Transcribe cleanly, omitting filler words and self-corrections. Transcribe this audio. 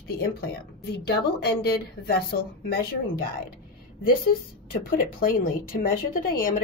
The implant. The double-ended vessel measuring guide. This is, to put it plainly, to measure the diameter.